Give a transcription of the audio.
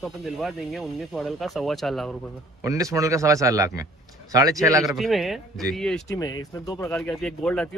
तो अपन दिलवा देंगे 19 मॉडल का 4.25 लाख रुपए में। 19 मॉडल का 4.25 लाख में, 6.5 लाख रुपए में है जी। ये एसटी में है, इसमें दो प्रकार की आती है, एक गोल्ड आती है।